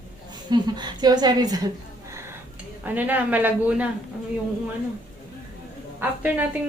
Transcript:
Si Jose Rizal. Ano na, Malaguna. Yung ano. After nating